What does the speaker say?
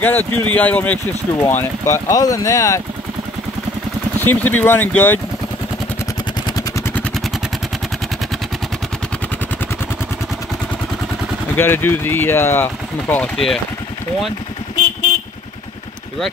Gotta do the idle mixture screw on it, but other than that, seems to be running good. I gotta do the, what do you call it there, horn. Direct.